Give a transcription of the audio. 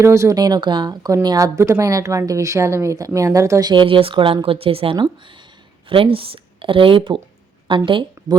ఈరోజు నేను కొన్ని అద్భుతమైనటువంటి విషయాల మీద మీ అందరితో షేర్ చేసుకోవడానికి వచ్చేసాను. ఫ్రెండ్స్, రేపు అంటే